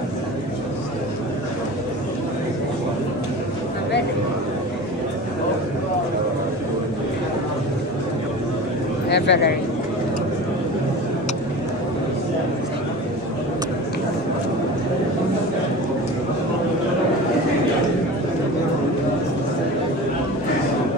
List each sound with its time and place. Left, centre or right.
9.1 s speech: left